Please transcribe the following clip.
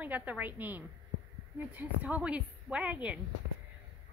Got the right name. You're just always wagging.